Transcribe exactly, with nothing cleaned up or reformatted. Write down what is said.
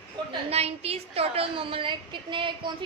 Nineties total Momal है। कितने कौन सी?